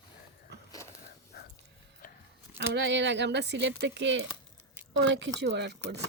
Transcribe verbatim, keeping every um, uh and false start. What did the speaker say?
আমরা এর আগে আমরা সিলেট থেকে অনেক কিছু অর্ডার করছি।